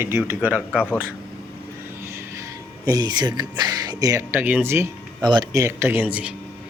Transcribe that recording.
Duty করা কাপড়, এই একটা গেঞ্জি, আবার এ একটা গেঞ্জি।